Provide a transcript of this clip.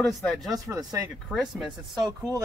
Notice that just for the sake of Christmas, it's so cool.